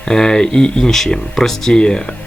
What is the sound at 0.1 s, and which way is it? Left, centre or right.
Speech, centre.